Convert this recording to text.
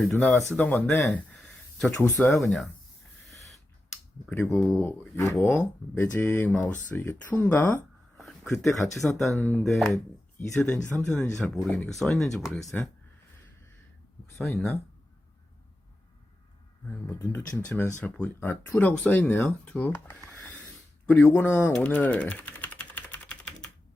누나가 쓰던 건데 저 줬어요, 그냥. 그리고 요거 매직 마우스 이게 2인가? 그때 같이 샀다는데 2세대인지 3세대인지 잘 모르겠네요. 써 있는지 모르겠어요. 써 있나? 뭐 눈도 침침해서 잘 보이. 아, 2라고 써 있네요. 2. 그리고 요거는 오늘.